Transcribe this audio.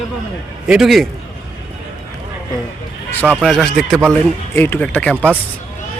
এইটুকুই। সো আপনারা জাস্ট দেখতে পারলেন এইটুকু একটা ক্যাম্পাস।